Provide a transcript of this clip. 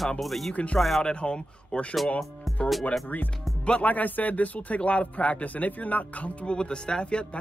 Combo that you can try out at home or show off for whatever reason. But like I said, this will take a lot of practice, and if you're not comfortable with the staff yet,